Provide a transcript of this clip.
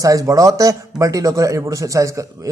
Size बड़ा होता है, multi locular adipose size.